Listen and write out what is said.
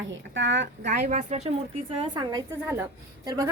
आहे. आता गाय वासराच्या मूर्तीचं सांगायचं झालं तर बघा.